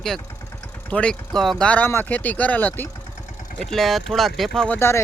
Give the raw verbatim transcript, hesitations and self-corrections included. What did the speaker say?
કે થોડીક ગારામાં ખેતી કરેલ હતી એટલે થોડાક ઢેફા વધારે.